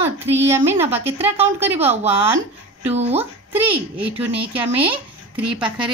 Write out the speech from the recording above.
3 ଆମେ ନେବା। କେତେଟା କାଉଣ୍ଟ କରିବା? 1, 2, 3। ଏଇଠୁ ନେଇକି ଆମେ 3 ପାଖରେ।